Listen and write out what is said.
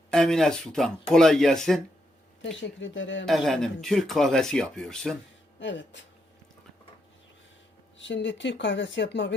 Emine Sultan, kolay gelsin. Teşekkür ederim. Efendim, Türk kahvesi yapıyorsun. Evet. Şimdi Türk kahvesi yapmak.